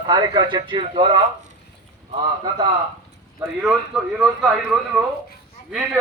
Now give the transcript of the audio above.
స్థానిక చర్చి ద్వారా గత మరి ఈ రోజుతో 5 రోజులు.